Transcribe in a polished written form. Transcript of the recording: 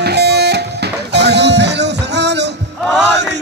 Arzu felo.